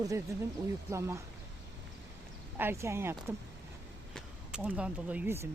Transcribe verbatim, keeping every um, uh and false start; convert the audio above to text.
Burada dedim uyuklama. Erken yattım. Ondan dolayı yüzüm.